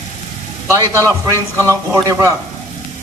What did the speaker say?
Tai taila friends khan la ghor te pra.